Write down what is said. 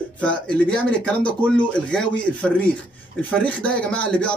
فاللي بيعمل الكلام ده كله الغاوي الفريخ. الفريخ ده يا جماعة اللي بيعرف.